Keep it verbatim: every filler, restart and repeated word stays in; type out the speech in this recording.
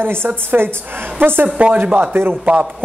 Satisfeitos, você pode bater um papo.